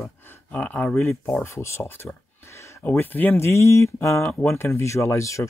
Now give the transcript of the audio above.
A really powerful software. With VMD, one can visualize